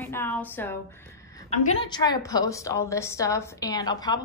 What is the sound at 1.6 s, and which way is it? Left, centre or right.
A woman's voice, left.